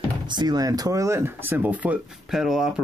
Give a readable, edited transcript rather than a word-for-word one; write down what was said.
Sealand toilet, simple foot pedal